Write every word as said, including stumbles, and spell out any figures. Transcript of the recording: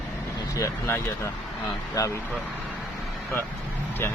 ရှေ့ခဏရက်ထားအာရပြီထွက်ထွက်။